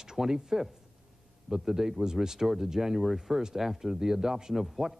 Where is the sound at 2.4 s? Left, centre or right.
Centre.